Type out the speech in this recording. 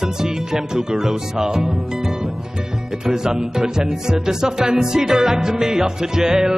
Since he came to Grouse Hall. It was on pretence of this offence he dragged me off to jail.